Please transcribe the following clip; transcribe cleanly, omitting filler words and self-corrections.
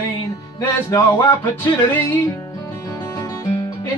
There's no opportunity.